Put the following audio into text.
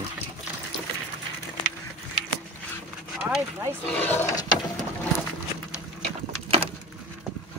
Five nice.